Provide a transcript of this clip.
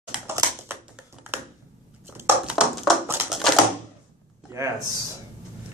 Yes.